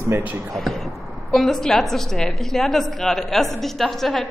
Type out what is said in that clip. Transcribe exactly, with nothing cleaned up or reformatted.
Magic hatte. Um das klarzustellen, ich lerne das gerade erst und ich dachte halt,